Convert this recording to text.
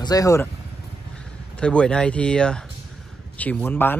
Dễ hơn ạ. Thời buổi này thì chỉ muốn bán.